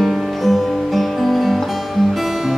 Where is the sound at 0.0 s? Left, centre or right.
Centre.